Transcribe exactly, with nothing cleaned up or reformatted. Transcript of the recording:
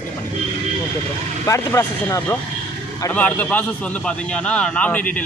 Okay bro, இப்போ அடுத்த process என்ன ப்ரோ? நம்ம அடுத்த ப்ராசஸ் வந்து பார்த்தீங்கன்னா நாமினி டீடைல்.